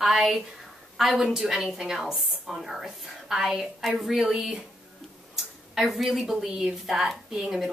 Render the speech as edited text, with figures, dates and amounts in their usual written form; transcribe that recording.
I wouldn't do anything else on earth. I really believe that being a midwife